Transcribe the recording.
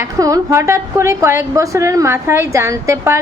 এখন হঠাৎ করে কয়েক বছরের মাথায় জানতে পারলাম।